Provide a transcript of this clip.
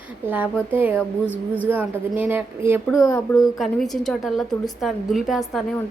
లేకపోతే బూజు బూజుగా ఉంటుంది. నేను ఎప్పుడు అప్పుడు కనిపించిన చోటల్లా తుడుస్తాను, దులిపేస్తానే ఉంటాను.